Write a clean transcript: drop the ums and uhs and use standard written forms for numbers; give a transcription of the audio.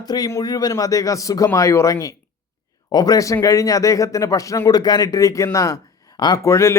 രാത്രി മുഴുവനും അദ്ദേഹം സുഖമായി ഉറങ്ങി. ഓപ്പറേഷൻ കഴിഞ്ഞ് അദ്ദേഹത്തിന് ഭക്ഷണം കൊടുക്കാനിട്ടിരിക്കുന്ന ആ കുഴൽ.